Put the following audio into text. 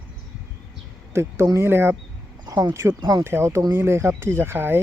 ตึกตรงนี้เลยครับ ห้องชุดห้องแถวตรงนี้เลยครับที่จะขาย